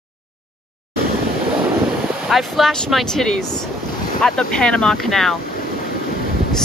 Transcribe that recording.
I flashed my titties at the Panama Canal.